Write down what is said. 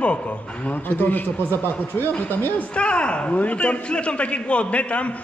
Głęboko. No, A to one co, po zapachu czują, że tam jest? Tak, no i to lecą takie głodne tam.